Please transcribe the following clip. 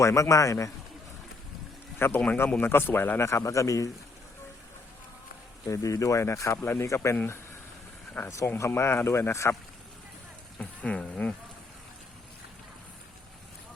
วยมากๆเห็นไหม ครับตรงนั้นก็มุมนั้นก็สวยแล้วนะครับ แล้วก็มี เจดีย์ด้วยนะครับ และนี่ก็เป็น ทรงพม่าด้วยนะครับ อื้อหือ